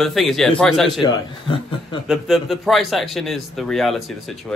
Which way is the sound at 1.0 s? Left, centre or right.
Centre.